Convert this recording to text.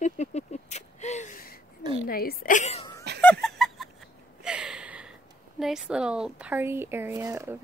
Nice. Nice little party area over